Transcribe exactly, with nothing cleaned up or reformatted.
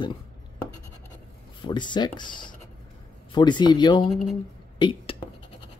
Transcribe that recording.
forty-six, forty-seven, eight.